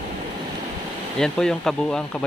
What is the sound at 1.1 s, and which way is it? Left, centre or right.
Speech, centre.